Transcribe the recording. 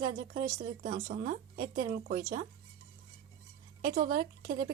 Güzelce karıştırdıktan sonra etlerimi koyacağım. Et olarak kelebek.